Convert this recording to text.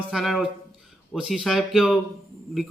থানার ওসি সাহেবকেও।